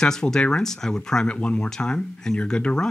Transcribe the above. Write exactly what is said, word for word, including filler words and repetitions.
Successful day rinse, I would prime it one more time and you're good to run.